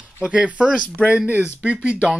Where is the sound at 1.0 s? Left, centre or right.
Left.